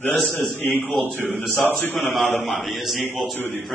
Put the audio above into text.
This is equal to, the subsequent amount of money is equal to the